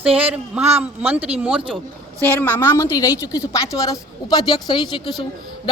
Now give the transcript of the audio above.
શહેર મહામંત્રી મોરચો, શહેરમાં મહામંત્રી રહી ચૂકી છું 5 વર્ષ, ઉપાધ્યક્ષ રહી ચૂકી છું.